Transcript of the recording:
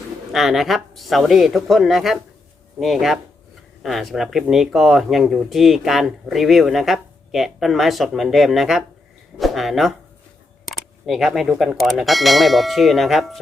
นะครับสวัสดีทุกคนนะครับ นี่ครับ สำหรับคลิปนี้ก็ยังอยู่ที่การรีวิวนะครับ แกะต้นไม้สดเหมือนเดิมนะครับ เนาะ นี่ครับให้ดูกันก่อนนะครับ ยังไม่บอกชื่อนะครับ